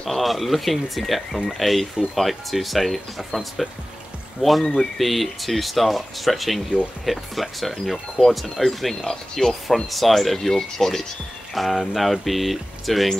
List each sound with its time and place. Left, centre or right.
0.0 s speech: centre
9.0 s speech: centre
9.8 s speech: centre
11.5 s speech: centre